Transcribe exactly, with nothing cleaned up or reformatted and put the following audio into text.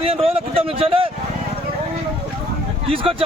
పదిహేను రోజుల క్రితం నుంచే తీసుకొచ్చి.